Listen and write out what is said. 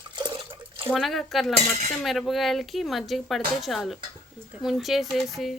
మునగక్కర్లా, మొత్తం మిరపకాయలకి మజ్జిగ పడితే చాలు. ముంచేసేసి.